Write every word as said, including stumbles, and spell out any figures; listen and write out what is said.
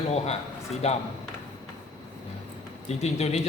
โลหะสีดำ นะจริงๆตัวนี้